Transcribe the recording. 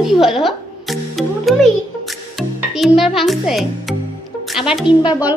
কি বলো? তিনবার ভাঙছে, আবার তিনবার বল।